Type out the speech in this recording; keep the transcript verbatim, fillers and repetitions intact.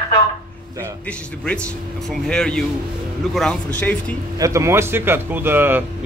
Да. This is the bridge. From here you uh, look around for the safety. Это мостик, откуда.